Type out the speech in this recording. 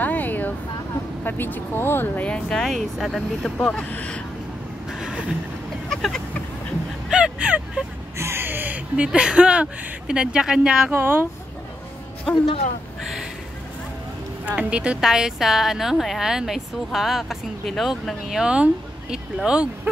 Live. Pa-video call. Ayan guys. At andito po. Dito, tinadyakan niya ako. Oh. Andito tayo sa ano, ayan, may suha kasing bilog ng iyong itlog.